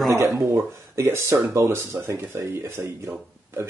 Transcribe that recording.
They get more. They get certain bonuses, I think, if they you know,